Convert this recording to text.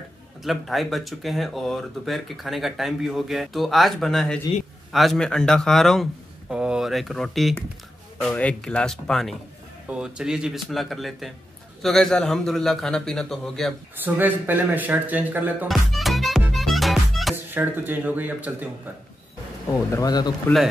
मतलब 2:30 बज चुके हैं और दोपहर के खाने का टाइम भी हो गया है। तो आज बना है जी, आज मैं अंडा खा रहा हूँ और एक रोटी और एक गिलास पानी। तो चलिए जी बिस्मिल्लाह कर लेते हैं। सो गाइस अल्हम्दुलिल्लाह खाना पीना तो हो गया। सो गाइस पहले मैं शर्ट चेंज कर लेता हूँ। शर्ट तो चेंज हो गई, अब चलते हैं ऊपर। ओ दरवाज़ा तो खुला है।